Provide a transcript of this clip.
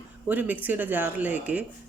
ഒരു മിക്സിയുടെ ജാറിലേക്ക്